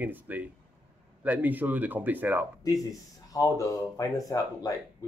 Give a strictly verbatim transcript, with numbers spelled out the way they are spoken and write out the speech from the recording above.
Display. Let me show you the complete setup. This is how the final setup look like.